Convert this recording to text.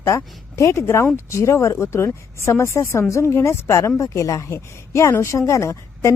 आता थेट ग्राउंड झिरोवर उतरून समस्या समजून घेण्यास प्रारंभ केला आहे. या अनुषंगानं त्यांनी.